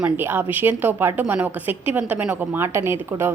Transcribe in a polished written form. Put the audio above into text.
అండి. ఆ విషయంతో పాటు మనం ఒక శక్తివంతమైన ఒక మాట అనేది కూడా.